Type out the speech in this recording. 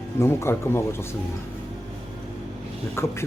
너무 깔끔하고 좋습니다. 네, 커피.